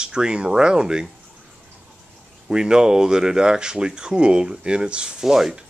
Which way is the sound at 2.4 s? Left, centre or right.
Centre.